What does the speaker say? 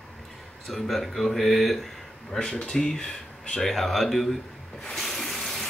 So we about to go ahead, brush our teeth, show you how I do it.